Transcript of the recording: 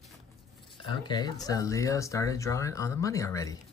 Okay, so Leo started drawing on the money already.